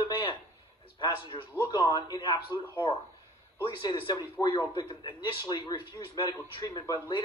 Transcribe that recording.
The man, as passengers look on in absolute horror. Police say the 74-year-old victim initially refused medical treatment, but later.